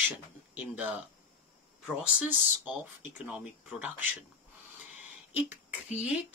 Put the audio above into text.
In the process of economic production, it creates